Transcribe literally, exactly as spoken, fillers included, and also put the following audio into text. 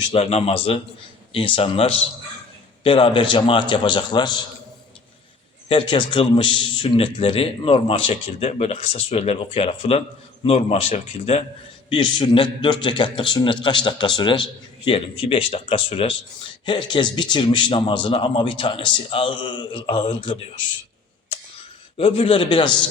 Namazı insanlar beraber cemaat yapacaklar. Herkes kılmış sünnetleri normal şekilde böyle kısa süreler okuyarak falan normal şekilde bir sünnet, dört rekatlık sünnet kaç dakika sürer? Diyelim ki beş dakika sürer. Herkes bitirmiş namazını ama bir tanesi ağır ağır kılıyor. Öbürleri biraz